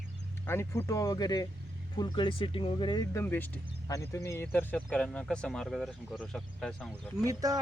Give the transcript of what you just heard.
आणि फुटवा वगैरे, फुलकळी सेटिंग वगैरे एकदम बेस्ट आहे. आणि तुम्ही इतर शेतकऱ्यांना कसं मार्गदर्शन करू शकता, काय सांगू शकता? मी तर.